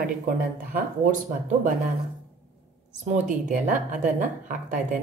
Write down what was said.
ಮಾಡಿಟ್ಕೊಂಡಂತಹ oats ಮತ್ತು banana smoothie ಇದೆಯಲ್ಲ, ಅದನ್ನು ಹಾಕ್ತಾ ಇದ್ದೇನೆ.